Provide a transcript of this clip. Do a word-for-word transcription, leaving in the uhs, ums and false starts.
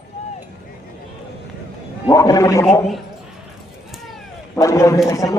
ఒక నిమిషము పదిహేడు సెకండ్లు.